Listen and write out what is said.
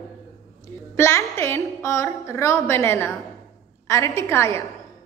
Plantain or raw banana, అరటికాయ.